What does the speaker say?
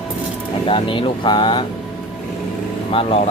อาการนี้ลูกค้า สามารถรอ